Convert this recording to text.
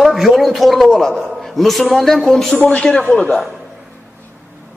Yo'lini to'g'rilab oladi. Musulmonda ham kompasi bo'lishi kerak qo'lida.